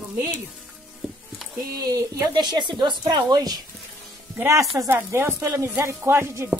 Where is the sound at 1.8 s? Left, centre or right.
Right.